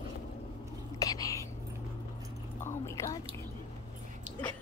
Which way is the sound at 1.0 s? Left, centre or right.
Centre.